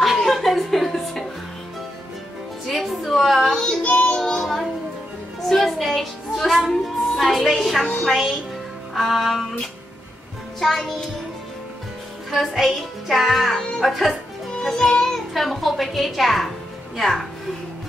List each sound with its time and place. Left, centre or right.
0.2 s music: centre
2.7 s a sound: centre
3.8 s child singing: left
4.2 s child singing: centre
8.0 s music: centre
10.6 s music: centre
12.3 s a woman's voice: centre
14.6 s music: centre
15.3 s a woman's voice: centre